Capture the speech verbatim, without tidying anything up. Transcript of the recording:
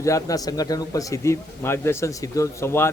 ગુજરાતના સંગઠન ઉપર સીધી માર્ગદર્શન, સીધો સંવાદ.